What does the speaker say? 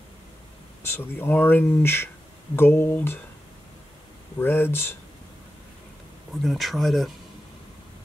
So the orange, gold, reds, we're going to try to